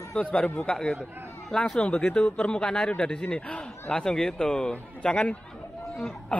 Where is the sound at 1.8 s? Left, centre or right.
Centre.